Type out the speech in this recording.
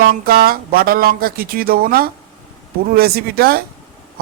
লঙ্কা, বাটা লঙ্কা কিছুই দেবো না পুরো রেসিপিটায়।